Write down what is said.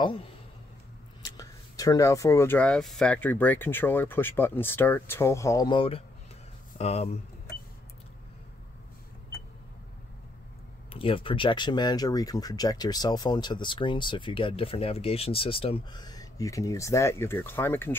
Turned out four-wheel drive, factory brake controller, push button start, tow haul mode. You have projection manager where you can project your cell phone to the screen. So if you got a different navigation system, you can use that. You have your climate control.